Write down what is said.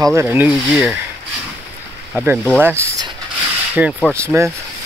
Call it a new year. I've been blessed here in Fort Smith.